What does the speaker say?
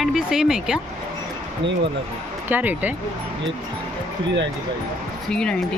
भी सेम है क्या? नहीं वाला है. क्या रेट है? ये 395. 390.